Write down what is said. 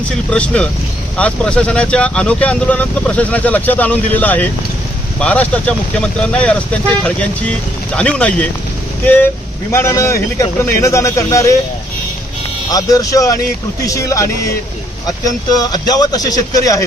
प्रश्न आज प्रशासनाच्या अनोख्या आंदोलनातून प्रशासनाच्या लक्षात आणून दिलेला आहे. महाराष्ट्राच्या मुख्यमंत्र्यांना या रस्त्यांची खळग्यांची जाणीव नाहीये. ते विमानानं, हेलिकॉप्टरनं येणं जाणं करणारे आदर्श आणि कृतिशील आणि अत्यंत अद्ययावत असे शेतकरी आहेत.